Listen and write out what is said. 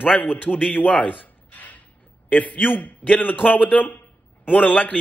Driving with 2 DUIs. If you get in the car with them, more than likely